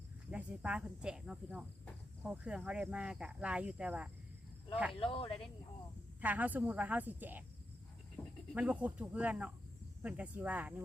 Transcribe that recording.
แล้วสิป้าเพิ่นแจกเนาะพี่น้อง พอเครื่องเขาได้มากะหลายอยู่แต่ว่า 100 โลแล้วได้นี่ออก ถ้าเฮาสมมุติว่าเฮาสิแจก มันบ่ครบทุกเฮือนเนาะเพิ่นก็สิว่านี่